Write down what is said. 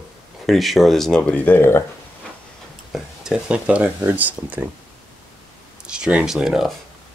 Pretty sure there's nobody there. I definitely thought I heard something. Strangely enough.